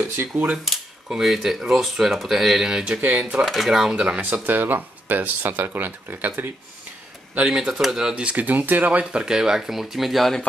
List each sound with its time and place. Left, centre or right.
0.0 s speech: right
1.0 s speech: centre
3.0 s speech: right
3.4 s speech: centre
4.3 s speech: right
7.3 s speech: centre